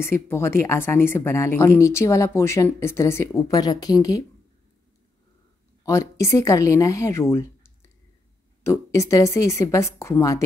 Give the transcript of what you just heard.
इसे बहुत ही आसानी से बना लेंगे। और नीचे वाला पोर्शन इस तरह से ऊपर रखेंगे और इसे कर लेना है रोल। तो इस तरह से इसे बस घुमाते।